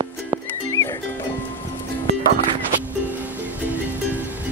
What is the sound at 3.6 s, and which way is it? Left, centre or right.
Music, right.